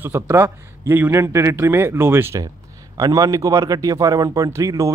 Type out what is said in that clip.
117, ये union territory में lowest है। अंडमान निकोबार का TFR है 1.3,